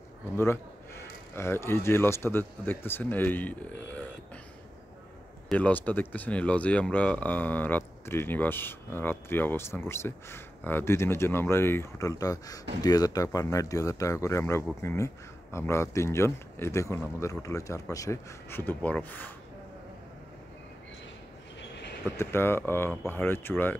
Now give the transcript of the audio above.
বন্ধুরা, এই যে লজটা দেখতেছেন, এই যে লজটা দেখতেছেন, এই লজে আমরা রাত্রি অবস্থান করছি। 2 দিনের জন্য আমরা এই হোটেলটা 2000 টাকা পার নাইট, 2000 টাকা করে আমরা বুকিং নিই। আমরা তিনজন। এই দেখুন আমাদের হোটেলের চারপাশে শুধু বরফ, প্রত্যেকটা পাহাড়ের চূড়ায়।